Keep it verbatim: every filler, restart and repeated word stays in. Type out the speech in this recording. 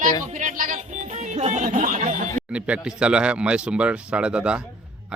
आणि प्रॅक्टिस चालू आहे. महेश सुंबर साडे दादा.